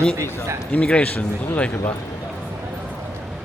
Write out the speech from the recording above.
Immigration, to tutaj chyba.